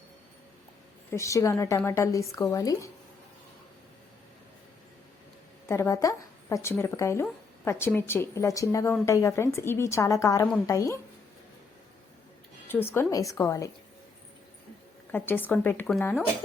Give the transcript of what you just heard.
ఫ్రెష్గా ఉన్న టమాటాలు తీసుకోవాలి. తర్వాత పచ్చిమిరపకాయలు, పచ్చిమిర్చి ఇలా చిన్నగా ఉంటాయి కదా ఫ్రెండ్స్, ఇవి చాలా కారం ఉంటాయి, చూసుకొని వేసుకోవాలి. కట్ చేసుకొని పెట్టుకున్నాను.